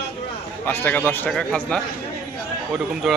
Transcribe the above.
5 টাকা 10 টাকা খাজনা, ওইরকম জোড়া।